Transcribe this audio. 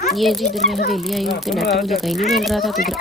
ये जी इधर मैं हवेली आई हूँ कि नेट मुझे कहीं नहीं मिल रहा था, तो इधर।